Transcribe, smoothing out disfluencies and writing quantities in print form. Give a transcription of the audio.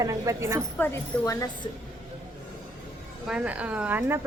ಬತ್ತಿನ. ಸೂಪರ್ ಇತ್ತು ವನಸ್ಸು. ಅನ್ನ.